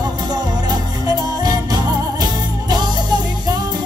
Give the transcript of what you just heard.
Τώρα, ένα-ένα τα δικά.